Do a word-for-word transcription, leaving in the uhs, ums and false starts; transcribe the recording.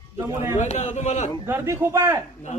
जमू नये. तुम्हाला गर्दी खूप आहे.